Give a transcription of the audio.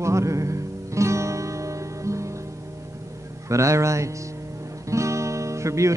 Water. But I write for beauty.